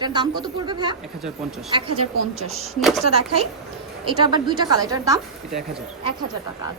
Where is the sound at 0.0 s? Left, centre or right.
Centre.